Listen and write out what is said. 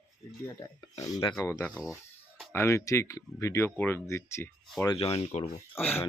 ভিডিওটায়। দেখাবো দেখাবো, আমি ঠিক ভিডিও করে দিচ্ছি, পরে জয়েন করব।